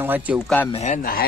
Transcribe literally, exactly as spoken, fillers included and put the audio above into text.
वहाँ चौका में है नहाए।